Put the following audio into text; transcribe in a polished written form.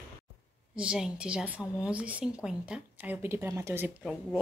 Gente, já são 11h50. Aí eu pedi pra Matheus ir pro